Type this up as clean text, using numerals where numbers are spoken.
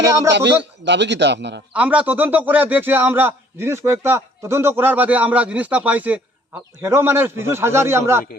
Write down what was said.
আমরা দাবি কিতা আপনারা? আমরা তদন্ত করে দেখছি, আমরা জিনিস কয়েকটা তদন্ত করার বাদে আমরা জিনিসটা পাইছে। হেরো মানে পীযুষ হাজারি আমরা।